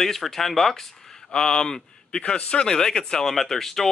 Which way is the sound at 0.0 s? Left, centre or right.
Centre.